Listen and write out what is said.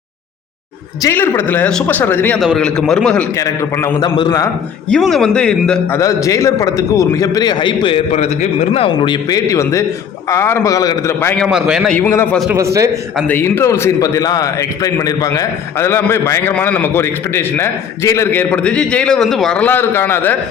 Jailer படத்தில் super star Rajinikanth அவர்களுக்கு மருமகள் கேரக்டர் பண்ணவங்க தான் மிர்னா. இவங்க வந்து இந்த அதாவது ஜெயிலர் படத்துக்கு ஒரு மிகப்பெரிய ஹைப் ஏற்படுறதுக்கு மிர்னா அவங்களுடைய பேட்டி வந்து ஆரம்ப காலகட்டத்தில் பயங்கரமாக இருக்கும். ஏன்னா இவங்க தான் ஃபஸ்ட்டு அந்த இன்டர்வல் சீன் பற்றிலாம் எக்ஸ்பிளைன் பண்ணியிருப்பாங்க. அதெல்லாம் போய் பயங்கரமான நமக்கு ஒரு எக்ஸ்பெக்டேஷனை ஜெயிலருக்கு ஏற்படுத்திச்சு. ஜெயிலர் வந்து வரலாறு காணாத